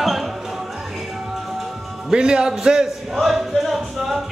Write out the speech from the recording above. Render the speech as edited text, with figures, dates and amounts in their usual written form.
Μπίλη, άκουσες; Όχι, δεν άκουσα.